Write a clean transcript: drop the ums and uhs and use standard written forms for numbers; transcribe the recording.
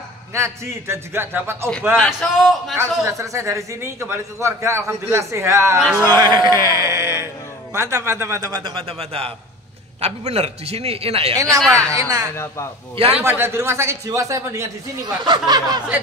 Ngaji dan juga dapat obat. Masuk, masuk. Kalau sudah selesai dari sini kembali ke keluarga, alhamdulillah sehat. Weh. Mantap, mantap, mantap, mantap, mantap, mantap. Tapi bener, di sini enak ya? Enak, Pak, enak. Enak, Pak. Yang Daripada di rumah sakit jiwa saya mendingan di sini, Pak. Saya